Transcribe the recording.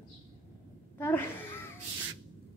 Taruh.